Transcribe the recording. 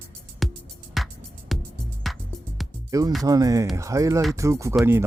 대운산의 하이라이트 구간이.